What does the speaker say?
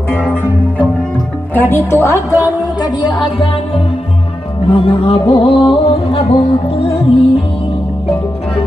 Kaditu agan, kadia agan, mana abong abong teuing.